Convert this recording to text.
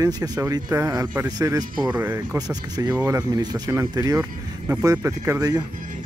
Ahorita, al parecer, es por cosas que se llevó la administración anterior. ¿Me puede platicar de ello?